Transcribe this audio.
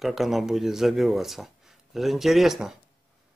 Как она будет забиваться. Это интересно.